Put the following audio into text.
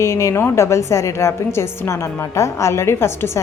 నేను double sari dropping చేస్తున్నాను అనమాట. Already first